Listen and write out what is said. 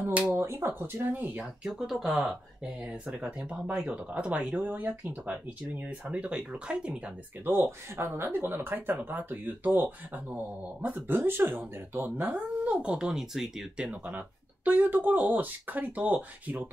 今こちらに薬局とか、それから店舗販売業とか、あとは医療用医薬品とか、一類、二類、三類とかいろいろ書いてみたんですけど、なんでこんなの書いてたのかというと、まず文章を読んでると何のことについて言ってんのかなというところをしっかりと拾っ